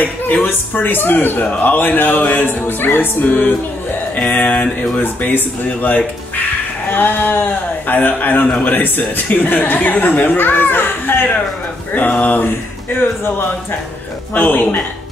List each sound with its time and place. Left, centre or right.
0.0 s speech: left
1.4 s speech: left
12.9 s a man's voice: left